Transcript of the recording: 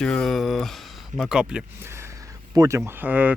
На каплі. Потім.